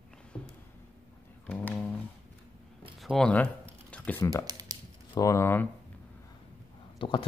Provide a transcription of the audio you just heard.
그리고 소원을 적겠습니다. 소원은 똑같은.